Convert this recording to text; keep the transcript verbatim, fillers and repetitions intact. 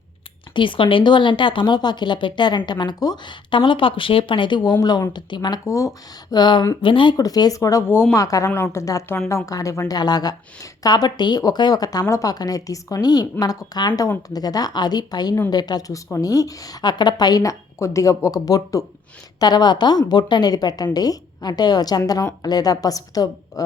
తీసుకోండి. ఎందువల్లంటే ఆ తమలపాకు ఇలా పెట్టారంటే మనకు తమలపాకు షేప్ అనేది ఓంలో ఉంటుంది. మనకు వినాయకుడి ఫేస్ కూడా ఓం ఆకారంలో ఉంటుంది, ఆ తొండం కానివ్వండి అలాగా. కాబట్టి ఒకే ఒక తమలపాకు అనేది తీసుకొని మనకు కాండం ఉంటుంది కదా, అది పైన ఉండేట్లా చూసుకొని అక్కడ పైన కొద్దిగా ఒక బొట్టు, తర్వాత బొట్టు అనేది పెట్టండి. అంటే చందనం లేదా పసుపుతో.